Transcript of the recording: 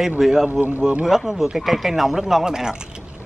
Vừa muối ớt nó vừa cay cay cay nồng rất ngon các bạn ạ.